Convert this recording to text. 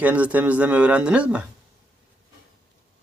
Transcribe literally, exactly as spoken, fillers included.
Kendinizi temizlemeyi öğrendiniz mi?